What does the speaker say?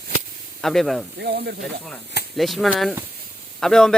அப்படியே லட்சுமணன். அப்படியே உன்.